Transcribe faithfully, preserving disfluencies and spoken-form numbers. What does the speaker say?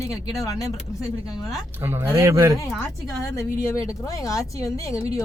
எங்க கிட்ட ஒரு அண்ணன் மெசேஜ் பண்ணிருக்காங்களா? ஆமாம், நிறைய பேர். எங்கள் ஆச்சிக்காக இந்த வீடியோவே எடுக்கிறோம். எங்கள் ஆச்சி வந்து எங்கள் வீடியோ.